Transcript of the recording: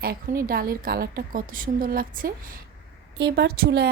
এখনই ডালের কালারটা কত সুন্দর লাগছে। এবার চুলায়